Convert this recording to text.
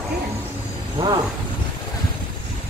Hands. हाँ।